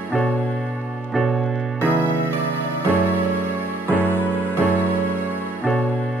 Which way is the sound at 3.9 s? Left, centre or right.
Left.